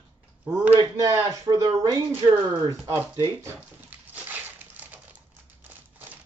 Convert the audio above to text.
Rick Nash for the Rangers update.